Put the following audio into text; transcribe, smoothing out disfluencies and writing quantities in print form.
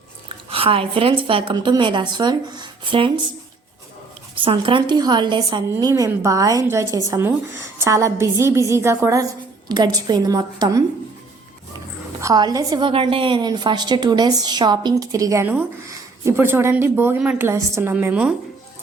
Hi friends, welcome to Medha's World. Friends, Sankranti holidays అన్నీ మేము బాగా ఎంజాయ్ చేసాము. చాలా బిజీ బిజీగా కూడా గడిచిపోయింది మొత్తం. హాలిడేస్ ఇవ్వకంటే నేను ఫస్ట్ 2 డేస్ షాపింగ్కి తిరిగాను. ఇప్పుడు చూడండి, భోగి మంటలు వేస్తున్నాం మేము.